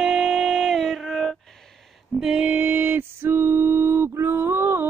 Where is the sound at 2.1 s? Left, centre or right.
Centre.